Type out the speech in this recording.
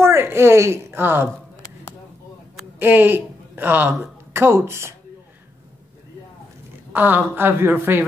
A coach of your favorite.